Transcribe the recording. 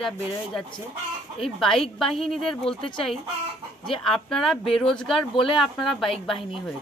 বেরোয় যাচ্ছে। এই বাইক বাহিনীদের বলতে চাই যে আপনারা বেরোজগার বলে আপনারা বাইক বাহিনী হয়েছে।